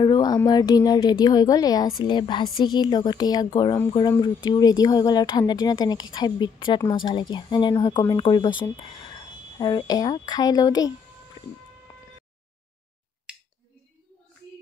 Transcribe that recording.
আৰু আমাৰ dinner ready হৈ গ'ল। এয়া আছিলে ভাজি, লগতে এয়া গৰম গৰম ৰুটিও ৰেডি হৈ গ'ল। আৰু ঠাণ্ডা দিনত তেনেকৈ খাই বিৰাট মজা লাগে, হয়নে নহয়? কমেণ্ট কৰিবচোন। আৰু এয়া খাই লওঁ দেই।